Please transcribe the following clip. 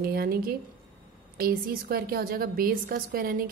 यानी कि AC square क्या हो जाएगा, बेस का स्क्वायर यानी।